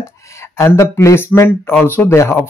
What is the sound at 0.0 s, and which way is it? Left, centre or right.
Speech, left.